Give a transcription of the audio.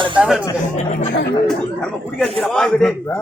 நம்ம குடிக்காதீங்கடா பாய்.